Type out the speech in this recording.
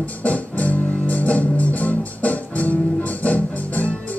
(no speech)